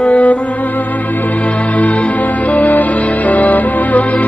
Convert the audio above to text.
(no speech)